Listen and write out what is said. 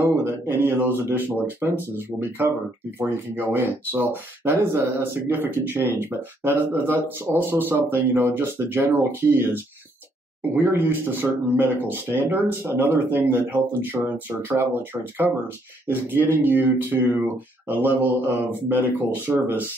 That any of those additional expenses will be covered before you can go in. So that is a significant change, but that's also something, just the general key is we're used to certain medical standards. Another thing that health insurance or travel insurance covers is getting you to a level of medical service.